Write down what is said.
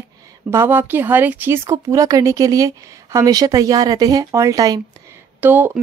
बाबा आपकी हर एक चीज़ को पूरा करने के लिए हमेशा तैयार रहते हैं, ऑल टाइम। तो।